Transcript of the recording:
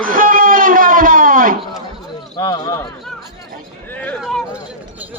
సమానంగా ఉన్నాయి.